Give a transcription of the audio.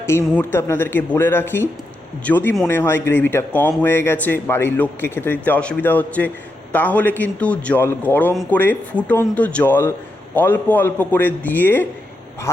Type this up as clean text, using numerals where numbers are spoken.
এই মুহূর্তে আপনাদেরকে বলে রাখি, যদি মনে হয় গ্রেভিটা কম হয়ে গেছে, বাড়ির লোককে খেতে দিতে অসুবিধা হচ্ছে, তাহলে কিন্তু জল গরম করে ফুটন্ত জল অল্প অল্প করে দিয়ে।